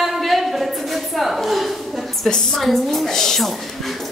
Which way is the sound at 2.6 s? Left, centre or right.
Centre.